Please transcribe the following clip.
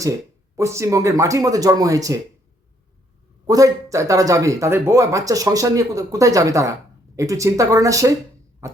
পশ্চিমবঙ্গের মাটির মধ্যে জন্ম হয়েছে, কোথায় তারা যাবে? তাদের বউ আর বাচ্চা সংসার নিয়ে কোথায় যাবে তারা? একটু চিন্তা করে না সে? আর